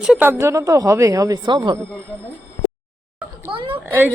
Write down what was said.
তার জন্য তো হবে, হবে, সব হবে। এই।